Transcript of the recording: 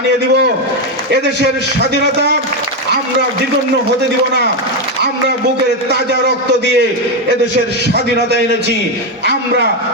জানিয়ে দিব, এদেশের স্বাধীনতা আমরা দ্বিগুণ হতে দিব না। আমরা বুকের তাজা রক্ত দিয়ে এদেশের স্বাধীনতা এনেছি। আমরা।